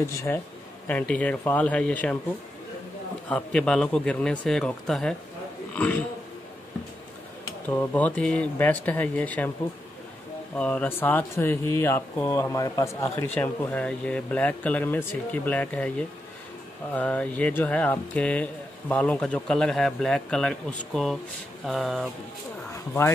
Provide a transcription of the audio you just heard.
है, anti hair fall है। ये शैम्पू आपके बालों को गिरने से रोकता है, तो बहुत ही बेस्ट है ये शैम्पू। और साथ ही आपको हमारे पास आखिरी शैम्पू है, ये ब्लैक कलर में, सिल्की ब्लैक है ये। ये जो है आपके बालों का जो कलर है ब्लैक कलर, उसको वाइट।